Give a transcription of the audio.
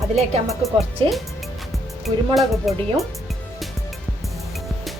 അതിലേക്ക് നമുക്ക് കുറച്ച് കുരുമുളക് പൊടിയും.